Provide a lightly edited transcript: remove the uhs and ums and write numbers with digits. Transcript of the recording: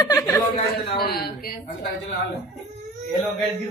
Hello guys, તને આવડવું જોઈએ. અંતારે ચલો હાલો. Hello guys.